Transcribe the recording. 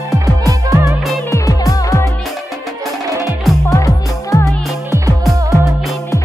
ଏ ଗୋ ହିଲି ଡଲି, ତୋତେ ରୂପ ଶିଖାଇଲି ଗୋ ହିଲି।